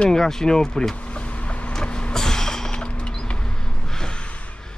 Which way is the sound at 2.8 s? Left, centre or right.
Left.